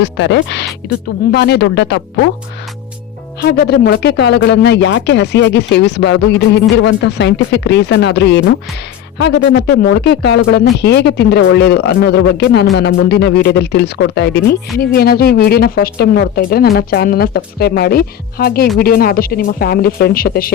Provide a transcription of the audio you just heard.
ಸೇವಿಸ್ತಾರೆ. ಇದು ತುಂಬಾನೇ ದೊಡ್ಡ ತಪ್ಪು. ಹಾಗಾದ್ರೆ ಮೊಳಕೆ ಕಾಳುಗಳನ್ನ ಯಾಕೆ ಹಸಿಯಾಗಿ ಸೇವಿಸಬಾರ್ದು? ಇದ್ರ ಹಿಂದಿರುವಂತಹ ಸೈಂಟಿಫಿಕ್ ರೀಸನ್ ಆದ್ರೂ ಏನು? ಹಾಗಾದ್ರೆ ಮತ್ತೆ ಮೊಳಕೆ ಕಾಳುಗಳನ್ನ ಹೇಗೆ ತಿಂದ್ರೆ ಒಳ್ಳೇದು ಅನ್ನೋದ್ರ ಬಗ್ಗೆ ನಾನು ನನ್ನ ಮುಂದಿನ ವಿಡಿಯೋದಲ್ಲಿ ತಿಳಿಸ್ಕೊಡ್ತಾ ಇದ್ದೀನಿ. ನೀವು ಏನಾದ್ರೂ ಈ ವಿಡಿಯೋನ ಫಸ್ಟ್ ಟೈಮ್ ನೋಡ್ತಾ ಇದ್ರೆ ನನ್ನ ಚಾನಲ್ನ ಸಬ್ಸ್ಕ್ರೈಬ್ ಮಾಡಿ, ಹಾಗೆ ಈ ವಿಡಿಯೋನ ಆದಷ್ಟು ನಿಮ್ಮ ಫ್ಯಾಮಿಲಿ, ಫ್ರೆಂಡ್ಸ್ ಜೊತೆ.